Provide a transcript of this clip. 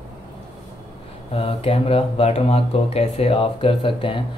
Camera watermark को कैसे of कर सकते हैं।